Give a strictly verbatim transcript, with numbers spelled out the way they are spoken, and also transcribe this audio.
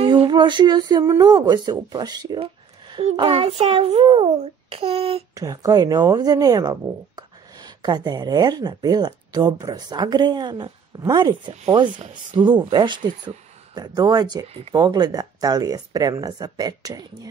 I uplašio se, mnogo se uplašio. I da se vuke. Čekaj, ne, ovde nema vuka. Kada je rerna bila dobro zagrejana, Marica pozva zlu vešticu da dođe i pogleda da li je spremna za pečenje.